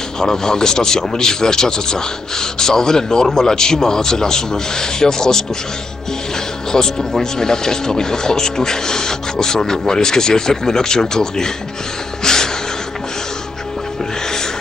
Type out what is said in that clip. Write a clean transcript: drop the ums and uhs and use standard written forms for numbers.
Արամ, հանգստացի, ամեն ինչ վերջացած է։ Սամվելը նորմալ է, չի մահացել, ասում եմ։ Լյով, խոսք տուր։ Խոսք տուր, որ ինձ մենակ չես թողի, Լյով, խոսք տուր։ Խոստանում եմ, արի, ես քեզ երբեք մենակ չեմ թողնի։